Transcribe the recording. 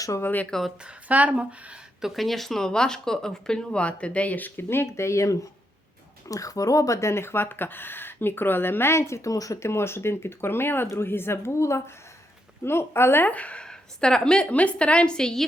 Що велика от ферма, то, звісно, важко впильнувати, де є шкідник, де є хвороба, де нехватка мікроелементів, тому що ти можеш один підкормила, другий забула. Ну, але ми стараємося їх.